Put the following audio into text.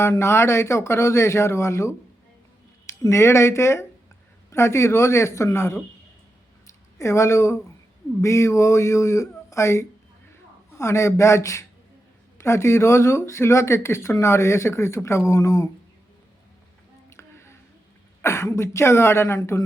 నాడైతే ఒకరోజు వేశారు వాళ్ళు, నేడైతే ప్రతిరోజు వేస్తున్నారు. ఎవరు? BOUI అనే బ్యాచ్ ప్రతిరోజు సిలువకెక్కిస్తున్నారు యేసుక్రీస్తు ప్రభువును. బిచ్చగాడని అంటున్నారు.